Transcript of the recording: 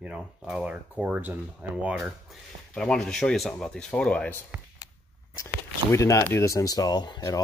You know, all our cords and water. But I wanted to show you something about these PhotoEyes. So we did not do this install at all.